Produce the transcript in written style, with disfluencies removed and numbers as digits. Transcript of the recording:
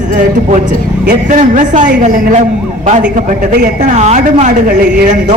போச்சு, எத்தனை விவசாயிகள் நிலம் பாதிக்கப்பட்டது, எத்தனை ஆடு மாடுகளை இழந்தோம்.